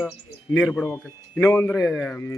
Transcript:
ನೀರು ಬಿಡ್ಬೇಕು. ಇನ್ನೂ ಒಂದು ರೀ.